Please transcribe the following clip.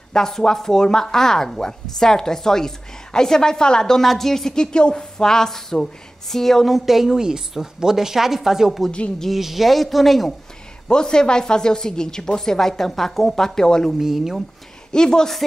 Da sua forma a água, certo? É só isso. Aí você vai falar: dona Dirce, o que que eu faço se eu não tenho isso? Vou deixar de fazer o pudim? De jeito nenhum. Você vai fazer o seguinte, você vai tampar com o papel alumínio e você